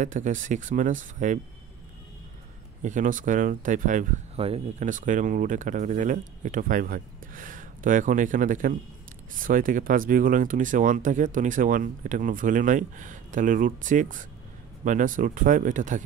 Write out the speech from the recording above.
থাকে 6 মাইনাস 5, এখানেও স্কোয়ার, তাই 5 হয়। এখানে স্কোয়ার এবং রুটে কাটাকাটি দিলে এটা 5 হয়। তো এখন এখানে দেখেন, 6 থেকে 5 বিয়োগ হলে কিন্তু নিচে 1 থাকে। তো নিচে 1, এটা কোনো ভ্যালু নাই। তাহলে √6 মাইনাস √5 এটা থাকে।